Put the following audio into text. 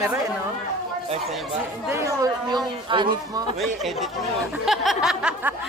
Camera, eh, no? Ay, sa'yo ba? Hindi, yung anit mo. Wait, edit mo yun.